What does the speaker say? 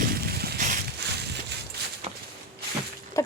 Так.